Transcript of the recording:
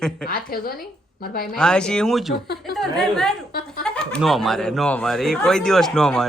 હાથે જો ની મારા ભાઈ. હા, છે હું છું. નો મારે, નો મારે, એ કોઈ દિવસ નો મારે.